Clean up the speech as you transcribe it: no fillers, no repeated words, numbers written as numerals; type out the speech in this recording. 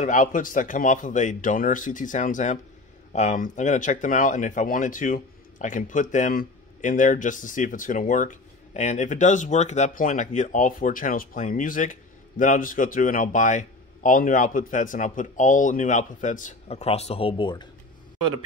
Outputs that come off of a donor CT Sounds amp. I'm going to check them out, and if I wanted to, I can put them in there just to see if it's going to work. And if it does work at that point, I can get all four channels playing music. Then I'll just go through and I'll buy all new output FETs, and I'll put all new output FETs across the whole board.